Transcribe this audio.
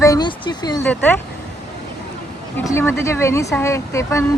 वेनिसची feel देते. इटलीमध्ये जे वेनिस आहे ते पण.